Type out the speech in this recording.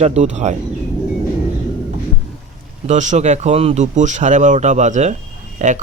দুধ হয়। দর্শক, এখন দুপুর 12:30 বাজে।